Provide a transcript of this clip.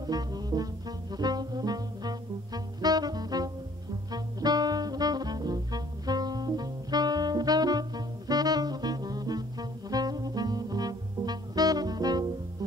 (no speech)